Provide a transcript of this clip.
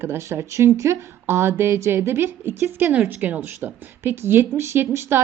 Arkadaşlar. Çünkü ADC'de bir ikizkenar üçgen oluştu. Peki 70 70 daha.